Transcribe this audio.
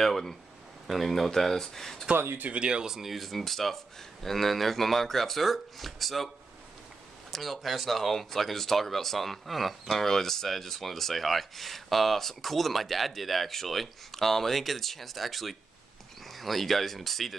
And I don't even know what that is. Just put on a YouTube video, listen to news and stuff. And then there's my Minecraft server. So, you know, parents not home, so I can just talk about something. I don't know. Not really just say. I just wanted to say hi. Something cool that my dad did, actually. I didn't get a chance to actually let you guys even see.